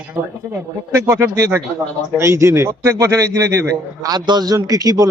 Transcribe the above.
প্রত্যেক বছর দিয়ে থাকি। এই দিনে? প্রত্যেক বছর এই দিনে দিয়ে থাকি। আর 10 জনকে কি বলবেন?